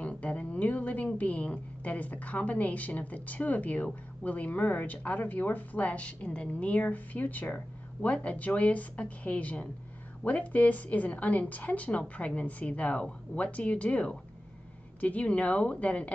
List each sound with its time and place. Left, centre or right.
0.0 s a woman's voice: left